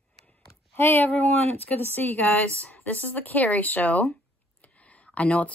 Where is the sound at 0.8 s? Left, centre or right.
Left.